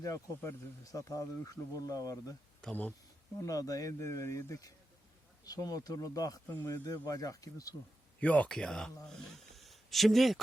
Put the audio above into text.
Kooperatifi satardı, üçlü burla vardı. Tamam. Onlar da indiriveriyordik. Su motorunu taktın mıydı bacak gibi su. Yok ya. Vallahi öyle. Şimdi.